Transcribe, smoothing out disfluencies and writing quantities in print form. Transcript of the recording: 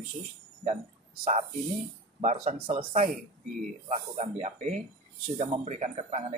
Khusus, dan saat ini barusan selesai dilakukan BAP, sudah memberikan keterangan.